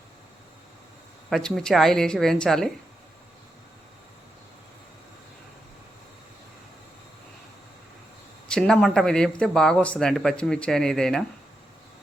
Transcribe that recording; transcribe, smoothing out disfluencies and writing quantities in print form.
పచ్చిమిర్చి ఆయిల్ వేసి వేయించాలి. చిన్న మంట మీద వేపితే బాగా వస్తుందండి పచ్చిమిర్చి అయినా ఏదైనా.